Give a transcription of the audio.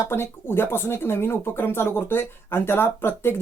आपण एक उद्यापासून एक नवीन उपक्रम चालू करतोय आणि त्याला प्रत्येक.